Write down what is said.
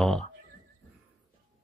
No.